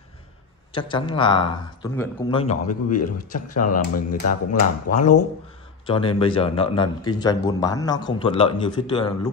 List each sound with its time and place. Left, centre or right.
0.7 s a man's voice: centre